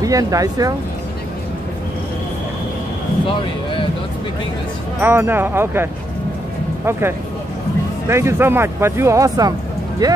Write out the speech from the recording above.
VN Diesel? Sorry, I don't speak English. Oh no, okay. Okay. Thank you so much, but you awesome.